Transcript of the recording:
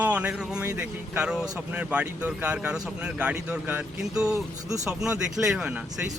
অনেক রকমই দেখি, কারো স্বপ্নের বাড়ি দরকার, কারো স্বপ্নের গাড়ি দরকার, কিন্তু শুধু স্বপ্ন দেখলেই হয় না, সেই।